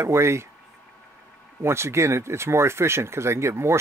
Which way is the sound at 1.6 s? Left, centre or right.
Right.